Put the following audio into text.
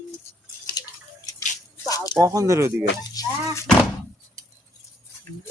কখন ধরে ওদিকে?